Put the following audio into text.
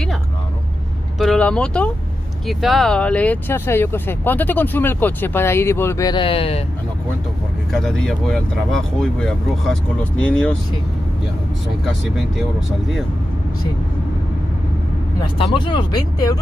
Claro. Pero la moto, quizá le echas, yo qué sé. ¿Cuánto te consume el coche para ir y volver? No cuento, porque cada día voy al trabajo y voy a Brujas con los niños. Sí. Ya, son casi 20 euros al día. Sí. Gastamos unos 20 euros.